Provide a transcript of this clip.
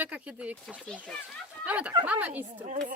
Czeka, kiedy jej ktoś coś rzuci. Mamy tak, mamy instrukcję.